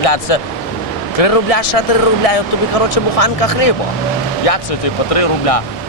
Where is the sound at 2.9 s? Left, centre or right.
Left.